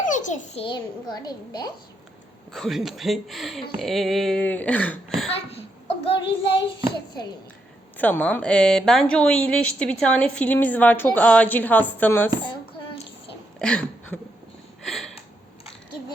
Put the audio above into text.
Ne keseyim goril bey? Goril Bey. Ay, o goriller hiçbir şey söylemiyor. Tamam. Bence o iyileşti. Bir tane filimiz var. Çok acil hastamız. Ben kolunu keseyim. Gidin.